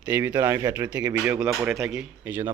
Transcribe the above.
তো এই ভিতরে আমি ফ্যাক্টরি থেকে ভিডিওগুলো করে থাকি, এই জন্য।